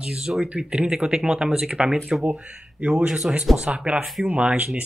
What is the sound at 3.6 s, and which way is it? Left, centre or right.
Speech, right.